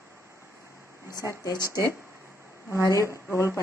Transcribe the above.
நைஸாக தேய்ச்சிட்டு இந்த மாதிரி ரோல் பண்ணி.